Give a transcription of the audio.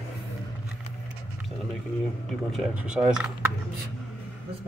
Instead of making you do a bunch of exercise.